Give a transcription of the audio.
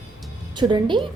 చూడండి.